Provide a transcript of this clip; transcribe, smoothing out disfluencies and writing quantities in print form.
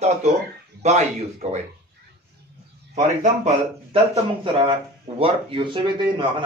تاسو by use کوئ. For example، دلته موږ سره verb use شوی دی، نو هغه.